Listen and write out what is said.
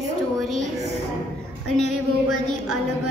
Stories અને એવી બહુ બધી અલગ.